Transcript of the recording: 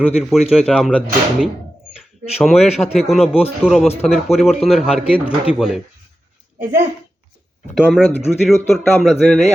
দ্রুতির পরিচয়টা আমরা দেখে নিই। সময়ের সাথে কোনো বস্তুর অবস্থানের পরিবর্তনের হারকে দ্রুতি বলে। তো আমরা দ্রুতির উত্তরটা আমরা জেনে নেই।